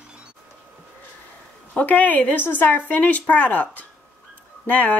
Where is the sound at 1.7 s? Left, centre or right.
Left.